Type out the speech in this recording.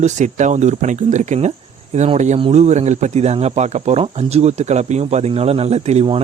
செட்டாக வந்து விற்பனைக்கு வந்திருக்குங்க. இதனுடைய முழு விவரங்கள் பற்றி தாங்க பார்க்க போகிறோம். அஞ்சு கொத்து கலப்பையும் பார்த்தீங்கன்னா நல்ல தெளிவான